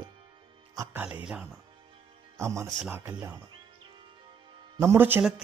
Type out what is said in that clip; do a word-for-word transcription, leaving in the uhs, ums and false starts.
ആ കലയിലാണ്, ആ മനസ്സിലാക്കലിലാണ്. നമ്മുടെ ചില.